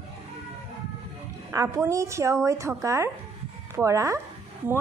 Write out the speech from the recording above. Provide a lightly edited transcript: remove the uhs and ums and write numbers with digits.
আপুনি থিয় হৈ থকাৰ পৰা।